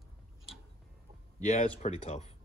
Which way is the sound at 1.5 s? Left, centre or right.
Left.